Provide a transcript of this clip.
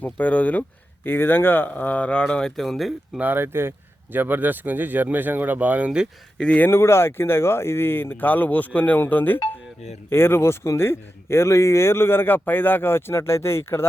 30 రోజులు ఈ విధంగా రావడం అయితే ఉంది. నారైతే జబర్దస్త్ ఉంది, జర్మినేషన్ కూడా బాగానే ఉంది. ఇది ఎన్ను కూడా కింద ఇగో ఇది కాళ్ళు పోసుకునే ఉంటుంది, ఏర్లు పోసుకుంది. ఈ ఏర్లు కనుక పైదాకా వచ్చినట్లయితే ఇక్కడ.